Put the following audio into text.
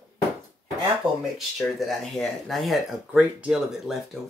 Apple mixture that I had, and I had a great deal of it left over.